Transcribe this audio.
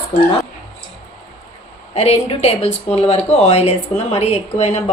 వేసుకుందాం. 2 టేబుల్ స్పూన్ల వరకు ఆయిల్ వేసుకుందాం. మరి ఎక్కువైనా.